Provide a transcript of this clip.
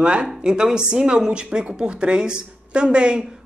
Não é? Então, em cima eu multiplico por 3 também.